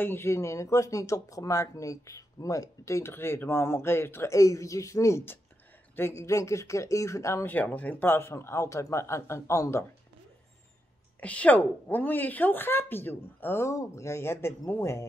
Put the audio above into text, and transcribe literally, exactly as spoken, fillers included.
Geen zin in. Ik was niet opgemaakt, niks. Maar het interesseerde me allemaal gisteren eventjes niet. Ik denk, ik denk eens een keer even aan mezelf, in plaats van altijd maar aan een ander. Zo, wat moet je zo gaapje doen? Oh, ja, jij bent moe, hè?